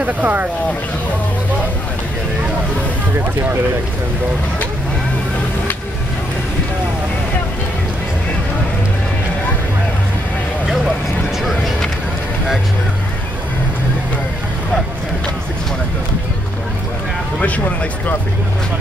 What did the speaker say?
To the car. Go up to the church, actually. Unless you want a nice coffee.